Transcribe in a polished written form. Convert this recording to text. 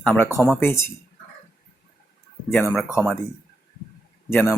আমরা ক্ষমা পেয়েছি, যেন আমরা ক্ষমা দিই, যেন।